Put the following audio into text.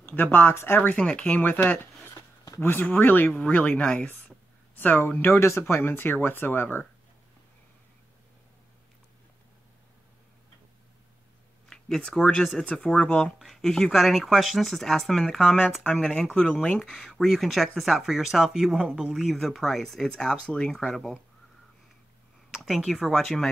The box, everything that came with it was really, really nice. So no disappointments here whatsoever. It's gorgeous. It's affordable. If you've got any questions, just ask them in the comments. I'm going to include a link where you can check this out for yourself. You won't believe the price. It's absolutely incredible. Thank you for watching my